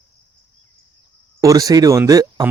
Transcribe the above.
ஒரு சைடு வந்து